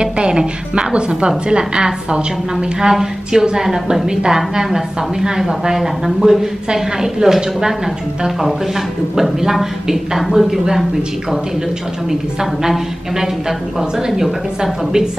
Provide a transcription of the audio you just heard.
Tè này. Mã của sản phẩm sẽ là A652, chiều dài là 78, ngang là 62 và vai là 50, size 2XL cho các bác nào chúng ta có cân nặng từ 75 đến 80 kg, quý chị có thể lựa chọn cho mình cái sản phẩm này. Ngày hôm nay chúng ta cũng có rất là nhiều các cái sản phẩm big.